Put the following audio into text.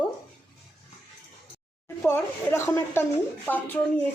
এরপর এরকম একটা আমি পাত্র নিয়ে।